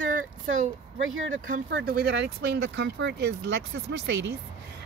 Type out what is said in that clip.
So right here, the comfort, the way that I explain the comfort is Lexus Mercedes.